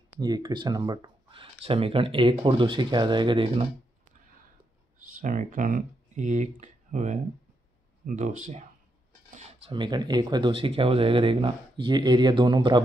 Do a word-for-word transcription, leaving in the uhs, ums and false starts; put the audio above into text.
ये equation number two. समीकरण एक और दो से क्या आ जाएगा देखना, समीकरण एक व दो से, समीकरण एक व दो से क्या हो जाएगा देखना, ये एरिया दोनों बराबर।